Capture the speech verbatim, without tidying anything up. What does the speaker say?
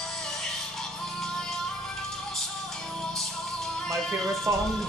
My favorite song.